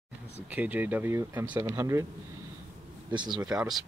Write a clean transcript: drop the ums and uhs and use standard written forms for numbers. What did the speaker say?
This is a KJW M700. This is without a